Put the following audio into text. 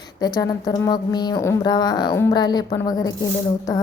त्याच्यानंतर मग मी उंबरा लेपन वगैरे केलेलं होतं.